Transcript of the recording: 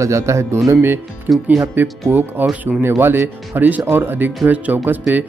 जाता है दोनों में, क्योंकि यहाँ पे कोक और सूंघने वाले हरीश और अधिक जो है चौकस पे।